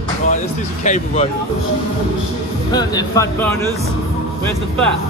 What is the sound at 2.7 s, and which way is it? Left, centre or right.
Speech, centre.